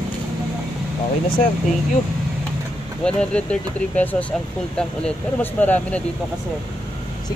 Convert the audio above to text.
Okay na sir, thank you. 133 pesos ang full tank ulit. Pero mas marami na dito kasi.